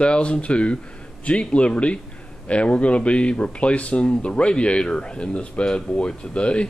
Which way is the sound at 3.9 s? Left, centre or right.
Centre.